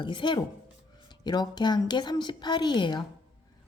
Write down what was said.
세로 이렇게 한 게 38이에요.